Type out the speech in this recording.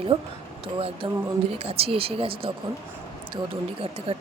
তো একদম মন্দিরের কাছেই এসে গেছে তখন। তো দণ্ডি কাটতে কাটতে।